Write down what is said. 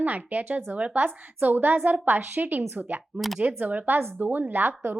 नाट्याच्या जवळपास 14,500 टीम्स होत्या, म्हणजे जवळपास 2 लाख तरुण.